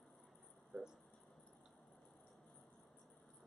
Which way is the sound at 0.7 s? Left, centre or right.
Centre.